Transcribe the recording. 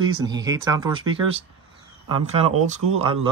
And he hates outdoor speakers. I'm kind of old school. I love